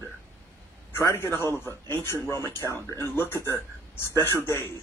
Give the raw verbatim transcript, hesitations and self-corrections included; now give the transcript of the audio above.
Try to get a hold of an ancient Roman calendar and look at the special days.